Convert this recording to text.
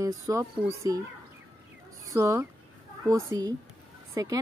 स्वपोषी, second.